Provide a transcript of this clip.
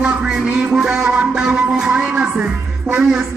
Free me, good I wonder what my mind I say. Oh yes.